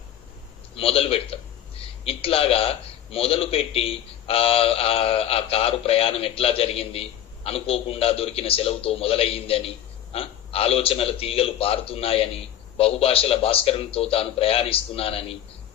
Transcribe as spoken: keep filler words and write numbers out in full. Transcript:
మొదలు పెడతాడు. ఇట్లాగా మొదలు పెట్టి ఆ ఆ కారు ప్రయాణం ఎట్లా జరిగింది, అనుకోకుండా దొరికిన సెలవుతో మొదలయ్యిందని, ఆలోచనల తీగలు పారుతున్నాయని, బహుభాషల భాస్కరునితో తాను ప్రయాణిస్తున్నానని.